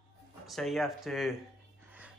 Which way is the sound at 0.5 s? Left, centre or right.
Centre.